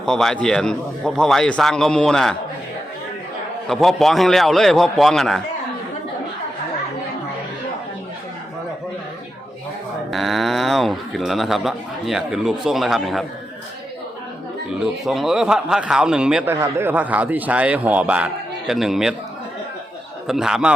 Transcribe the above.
พ่อไหวเถียนพ่อไหวสร้างก็มูนะ แต่พ่อปองแห้งแล้วเลยพ่อปองอะนะ อ้าวขึ้นแล้วนะครับเนาะเนี่ยขึ้นรูปทรงนะครับนี่ครับ ขึ้นรูปทรงผ้าขาว1 เม็ดนะครับเด้อผ้าขาวที่ใช้ห่อบาตรจะ1 เม็ด เพิ่นถามมา